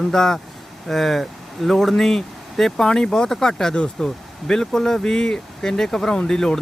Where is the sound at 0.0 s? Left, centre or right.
Centre.